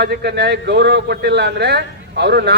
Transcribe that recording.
ಸಾಮಾಜಿಕ ನ್ಯಾಯಕ್ಕೆ ಗೌರವ ಕೊಟ್ಟಿಲ್ಲ ಅಂದ್ರೆ ಅವರು.